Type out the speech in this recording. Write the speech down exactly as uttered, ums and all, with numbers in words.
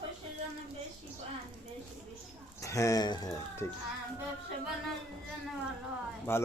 যেন বেশি পান, বেশি বেশি। হ্যাঁ হ্যাঁ ঠিক। আর ব্যবসা বাণিজ্য যেন ভালো হয়। ভালো।